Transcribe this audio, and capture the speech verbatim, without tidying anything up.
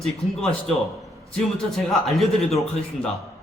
궁금하시죠? 지금부터 제가 알려드리도록 하겠습니다.